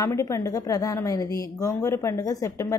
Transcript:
మామిడి పండుగ ప్రధానమైనది. గోంగూర పండుగ సెప్టెంబర్.